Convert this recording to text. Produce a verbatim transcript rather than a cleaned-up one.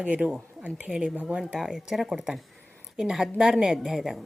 ಅಂಥೇಳಿ ಭಗವಂತ ಎಚ್ಚರ ಕೊಡ್ತಾನೆ. ಇನ್ನು ಹದಿನಾರನೇ ಅಧ್ಯಾಯದಾಗ.